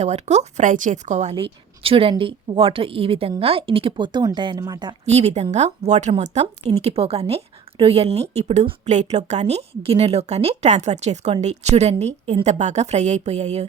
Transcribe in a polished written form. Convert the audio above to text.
వరకు ఫ్రై చేసుకోవాలి. చూడండి, వాటర్ ఈ విధంగా ఇనికిపోతూ ఉంటాయన్నమాట. ఈ విధంగా వాటర్ మొత్తం ఇనికిపోగానే రొయ్యల్ని ఇప్పుడు ప్లేట్లో కానీ గిన్నెలో కానీ ట్రాన్స్ఫర్ చేసుకోండి. చూడండి ఎంత బాగా ఫ్రై అయిపోయాయో.